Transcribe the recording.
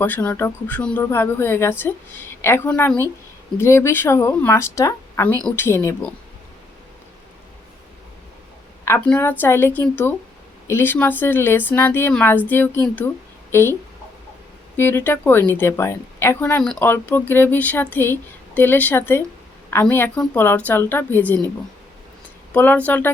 কষানোটা খুব সুন্দরভাবে হয়ে গেছে। এখন আমি গ্রেভি সহ মাছটা আমি উঠিয়ে নেব। আপনারা চাইলে কিন্তু ইলিশ মাছের লেজ না দিয়ে মাছ দিয়েও কিন্তু এই পিউরিটা করে নিতে পারেন। এখন আমি অল্প গ্রেভির সাথেই তেলের সাথে আমি এখন পোলাও চালটা ভেজে নেব। পোলাও চালটা।